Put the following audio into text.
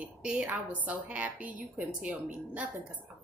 It fit. I was so happy. You couldn't tell me nothing because I